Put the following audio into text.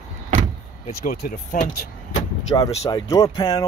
Let's go to the front driver's side door panel.